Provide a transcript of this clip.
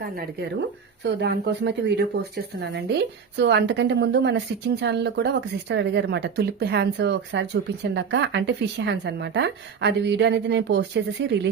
అని అడిగారు. సో దానికోసం అయితే వీడియో పోస్ట్ చేస్తున్నానండి. సో అంతకంటే ముందు మన స్టిచ్చింగ్ ఛానల్లో కూడా ఒక సిస్టర్ అడిగారు అనమాట, తులిప్ హ్యాండ్స్ ఒకసారి చూపించండి అక్క, అంటే ఫిష్ హ్యాండ్స్ అనమాట. అది వీడియో అనేది నేను పోస్ట్ చేసేసి రిలీజ్.